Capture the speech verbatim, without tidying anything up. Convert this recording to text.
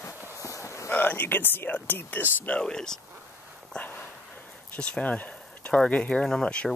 Uh, and you can see how deep this snow is. Just found a target here, and I'm not sure.